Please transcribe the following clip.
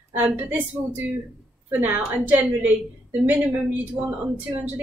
But this will do for now, and generally the minimum you'd want on 200